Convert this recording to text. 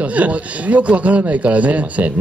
でもよくわからないからね。すいません。